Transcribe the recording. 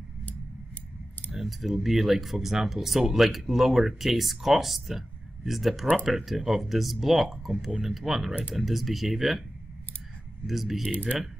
And will be like, for example, so like lowercase cost is the property of this block component 1, right? And this behavior.